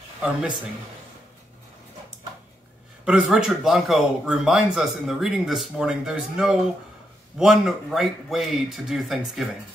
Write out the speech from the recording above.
Are missing. But as Richard Blanco reminds us in the reading this morning, there's no one right way to do Thanksgiving.